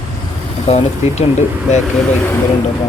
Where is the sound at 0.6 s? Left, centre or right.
Left.